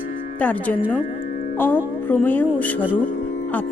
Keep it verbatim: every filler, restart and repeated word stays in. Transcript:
তার জন্য অপ্রমেয় স্বরূপ।